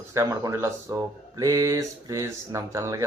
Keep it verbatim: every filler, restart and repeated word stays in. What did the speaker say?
Subscribe ಮಾಡ್ಕೊಂಡಿಲ್ಲ, so please please ನಮ್ಮ ಚಾನಲ್ಗೆ.